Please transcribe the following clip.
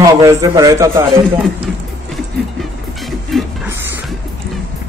No, questo però è tatareto.